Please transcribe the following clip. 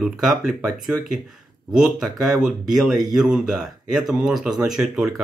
Идут капли, подтеки. Вот такая вот белая ерунда. Это может означать только